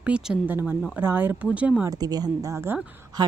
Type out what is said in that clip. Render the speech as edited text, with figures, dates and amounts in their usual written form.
ಚಂದನವನ್ನು ರಾಯರ ಪೂಜೆ ಮಾಡ್ತೀವಿ ಅಂದಾಗ.